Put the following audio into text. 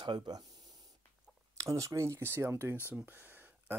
October. On the screen you can see I'm doing some